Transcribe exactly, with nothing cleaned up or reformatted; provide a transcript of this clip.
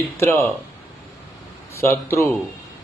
મિત્ર, શત્રુ.